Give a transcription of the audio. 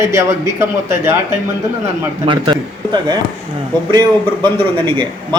ಇದ್ದೆ, ಅವಾಗ BCom ಓದ್ತಾ ಇದ್ದೆ. ಆ ಟೈಮಂದಲೂ ನಾನು ಮಾಡ್ತಾ ಕೂತಾಗ ಒಬ್ಬರೇ ಒಬ್ರು ಬಂದರು ನನಗೆ.